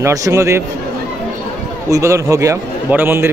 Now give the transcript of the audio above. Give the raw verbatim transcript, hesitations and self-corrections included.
नरसिंहदेव उद्बोधन हो गया बड़े मंदिर।